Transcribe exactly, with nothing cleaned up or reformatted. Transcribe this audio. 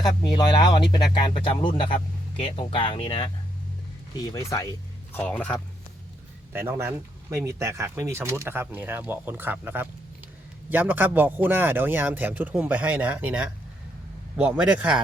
ครับมีรอยร้าวอันนี้เป็นอาการประจำรุ่นนะครับ เกะตรงกลางนี้นะ ที่ไว้ใส่ของนะครับ แต่นอกนั้นไม่มีแตกหักไม่มีชำรุดนะครับนี่ฮะเบาะคนขับนะครับ ย้ำนะครับเบาะคู่หน้าเดี๋ยวเฮียอาร์มแถมชุดหุ้มไปให้นะนี่นะ เบาะไม่ได้ขาด